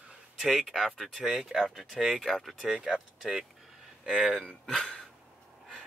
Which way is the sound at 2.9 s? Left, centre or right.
Centre.